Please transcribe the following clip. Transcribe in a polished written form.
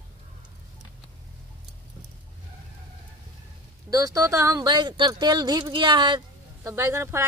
दोस्तों तो हम तेल धीप गया है तो बैगन फ्राई।